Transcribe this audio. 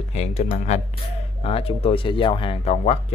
Hiện trên màn hình. Đó, chúng tôi sẽ giao hàng toàn quốc.